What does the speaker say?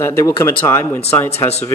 There will come a time when science has